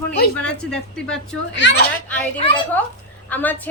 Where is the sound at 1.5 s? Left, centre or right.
Left.